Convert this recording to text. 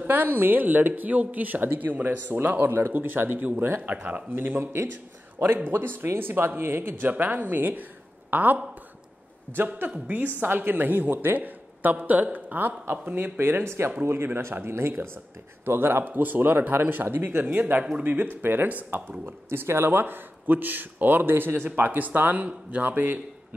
Japan में लड़कियों की शादी की उम्र है 16 और लड़कों की शादी की उम्र है 18, मिनिमम एज। और एक बहुत ही स्ट्रेंज सी बात यह है कि जापान में आप जब तक 20 साल के नहीं होते तब तक आप अपने पेरेंट्स के अप्रूवल के बिना शादी नहीं कर सकते। तो अगर आपको 16 और 18 में शादी भी करनी है, that would be with parents approval. इसके अलावा कुछ और देश है जैसे पाकिस्तान, जहाँ पे